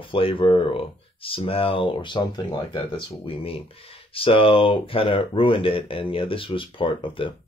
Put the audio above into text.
Flavor or smell or something like that. That's what we mean. So kind of ruined it. And yeah, this was part of the